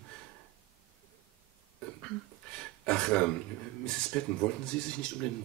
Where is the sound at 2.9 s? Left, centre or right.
Left.